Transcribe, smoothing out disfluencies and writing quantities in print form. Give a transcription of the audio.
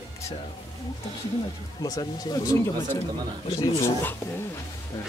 Sawa. Masani.